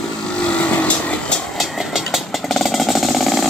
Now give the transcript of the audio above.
(no speech)